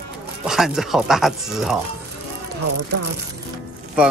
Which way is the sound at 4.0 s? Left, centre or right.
Centre.